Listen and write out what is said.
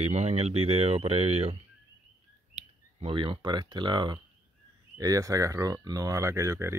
Vimos en el video previo, movimos para este lado. Ella se agarró no a la que yo quería.